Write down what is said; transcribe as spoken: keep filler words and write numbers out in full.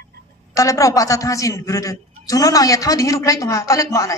Tale brao bacha tha sin birude chuno nang ya tha di ruklai tongha tale ma nai.